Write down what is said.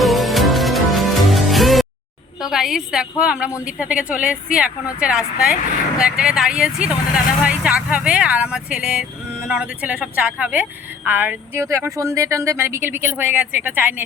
তো গাইস দেখো, আমরা মন্দিরটা থেকে চলে এসেছি, এখন হচ্ছে রাস্তায়। তো এক জায়গায় দাঁড়িয়েছি, তোমাদের দাদাভাই চা খাবে আর আমার ছেলে, ননদের ছেলে সব চা খাবে। আর যেহেতু এখন সন্ধে টন্ধে মানে বিকেল বিকেল হয়ে গেছে, একটা চায়ের।